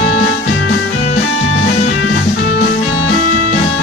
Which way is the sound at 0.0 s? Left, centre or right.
Left.